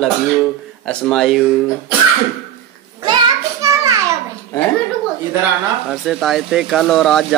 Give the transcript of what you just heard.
Love you, असमायु। इधर आना। हर्षित आए थे कल और आज।